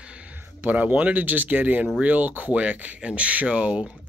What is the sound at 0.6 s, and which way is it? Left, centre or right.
Speech, right.